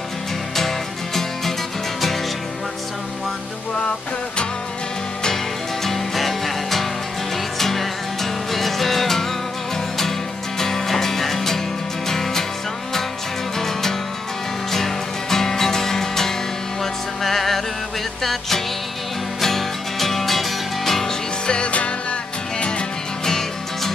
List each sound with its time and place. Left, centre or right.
0.6 s music: centre
5.9 s music: centre
10.6 s music: centre
13.6 s music: centre
20.8 s music: centre
21.5 s music: left
23.2 s music: centre